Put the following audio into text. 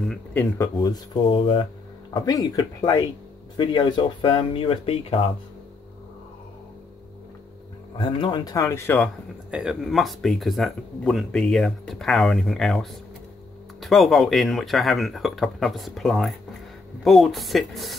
input was for, I think you could play videos off USB cards. I'm not entirely sure. It must be, because that wouldn't be to power anything else. 12 volt in, which I haven't hooked up another supply. Board sits